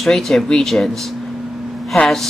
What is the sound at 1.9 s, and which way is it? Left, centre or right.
Speech, centre.